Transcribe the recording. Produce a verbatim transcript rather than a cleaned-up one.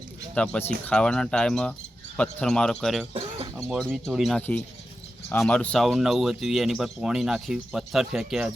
ત્યાં પછી ખાવાના ટાઈમે પથ્થરમારો કર્યો, મોડવી તોડી નાખી. અમારું સાઉન્ડ નવું હતું, એની પર પોણી નાખ્યું, પથ્થર ફેંક્યા.